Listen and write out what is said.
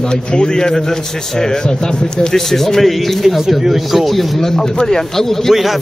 All the evidence is here. South Africa. This is me interviewing Gordon. Oh, brilliant. We have.